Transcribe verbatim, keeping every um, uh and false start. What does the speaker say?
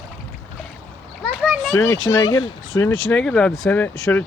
Baba ne? Suyun içine gir. Suyun içine gir de hadi seni şöyle.